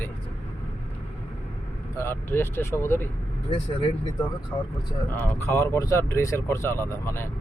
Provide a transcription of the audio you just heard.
আর dress trace সব ওদেরই? Dress rent নিতে হবে, খাওয়ার খরচা। খাওয়ার খরচা আর ড্রেসের খরচা আলাদা, মানে।